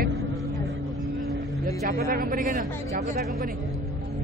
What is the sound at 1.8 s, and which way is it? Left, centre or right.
A man's voice, right.